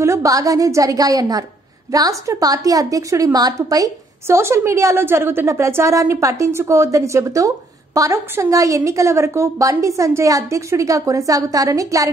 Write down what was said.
బాగానే జరిగాయన్నారు. రాష్ట్ర పార్టీ అధ్యక్షుడి మార్పుపై సోషల్ మీడియాలో జరుగుతున్న ప్రచారాన్ని పట్టించుకోవద్దని చెబుతూ పరోక్షంగా ఎన్నికల వరకు బండి సంజయ్ అధ్యక్షుడిగా కొనసాగుతారని క్లారిటీ.